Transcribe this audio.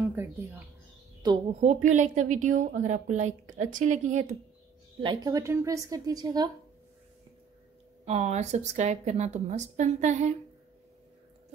कर देगा। तो hope you like the video. अगर आपको लाइक अच्छी लगी है तो लाइक का बटन प्रेस कर दीजिएगा और सब्सक्राइब करना तो मस्ट बनता है।